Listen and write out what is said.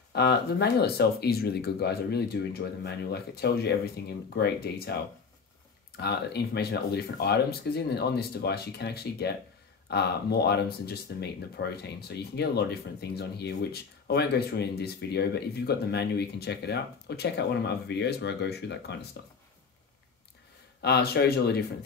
The manual itself is really good, guys. I really do enjoy the manual. Like, it tells you everything in great detail. Information about all the different items, because on this device you can actually get more items than just the meat and the protein. So you can get a lot of different things on here, which I won't go through in this video, but if you've got the manual, you can check it out, or check out one of my other videos where I go through that kind of stuff. Shows you all the different